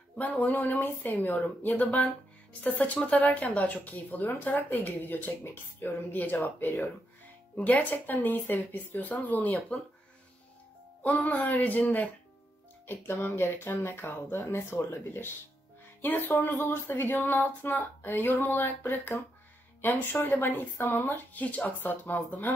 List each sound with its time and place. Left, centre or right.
0.2 s speech: left
11.0 s speech: left
21.4 s speech: left